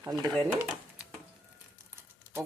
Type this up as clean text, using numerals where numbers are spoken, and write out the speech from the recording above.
అందుకని.